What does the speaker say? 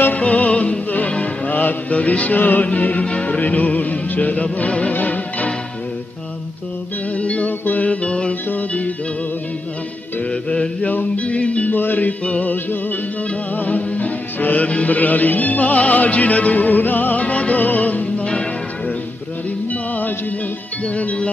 Fondo, fatto di sogni, rinunce d'amore. È tanto bello quel volto di donna che veglia un bimbo e riposo non ha. Sembra l'immagine d'una Madonna, sembra l'immagine della